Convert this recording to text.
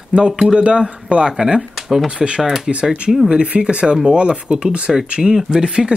Na altura da placa, né? Vamos fechar aqui certinho, verifica se a mola ficou tudo certinho, verifica.